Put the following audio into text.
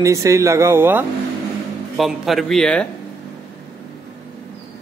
से ही लगा हुआ बम्पर भी है।